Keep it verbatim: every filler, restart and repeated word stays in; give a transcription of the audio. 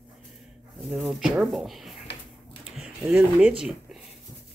A little gerbil. A little midget.